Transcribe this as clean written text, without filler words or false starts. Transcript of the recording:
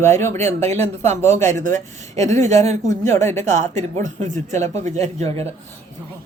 അവിടെ എന്തെങ്കിലും എന്ത് സംഭവം കരുതുവേ. എന്റെ ഒരു വിചാരം ഒരു കുഞ്ഞവിടെ എന്നെ കാത്തിരിപ്പോട് ചിലപ്പോൾ വിചാരിക്കും അങ്ങനെ. അയ്യോ.